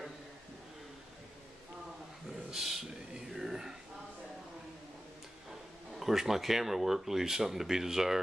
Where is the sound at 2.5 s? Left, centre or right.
Centre.